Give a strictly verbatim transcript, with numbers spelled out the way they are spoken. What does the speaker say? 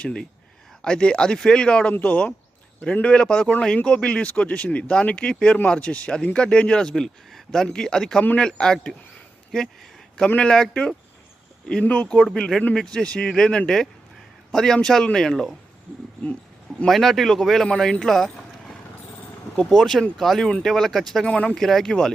అయితే అది ఫెయిల్ కావడంతో రెండు వేల పదకొండులో ఇంకో బిల్ తీసుకొచ్చేసింది. దానికి పేరు మార్చేసి, అది ఇంకా డేంజరస్ బిల్. దానికి అది Communal Act, okay, Communal Act, Hindu Code Bill రెండు మిక్స్ చేసి, ఇదేంటంటే పది అంశాలు ఉన్నాయి అందులో. మైనార్టీలు ఒకవేళ మన ఇంట్లో ఒక పోర్షన్ ఖాళీ ఉంటే వాళ్ళకి ఖచ్చితంగా మనం కిరాయికి ఇవ్వాలి.